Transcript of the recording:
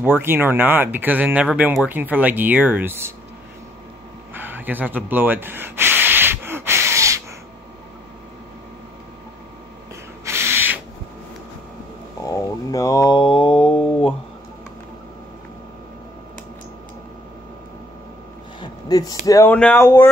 Working or not, because it's never been working for like years. I guess I have to blow it. Oh no. It's still not working.